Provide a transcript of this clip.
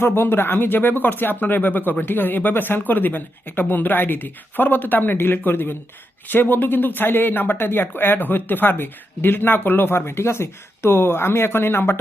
বন্ধুরা, আমি যেভাবে করছি আপনারা এভাবে করবেন, ঠিক আছে? এভাবে সেন্ড করে দিবেন একটা বন্ধুর আইডিতে, পরবর্তীতে আপনি ডিলিট করে দিবেন। সেই বন্ধু কিন্তু চাইলে এই নাম্বারটা দিয়ে অ্যাড হতে পারবে, ডিলিট না করলেও পারবে, ঠিক আছে? তো আমি এখন এই নাম্বারটা